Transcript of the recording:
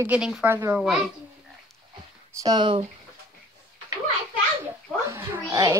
Getting farther away. So, I found a book tree.